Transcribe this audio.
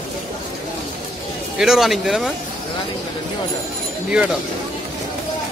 এটাও রানিং, তাই না ভাই? নিউ এটা।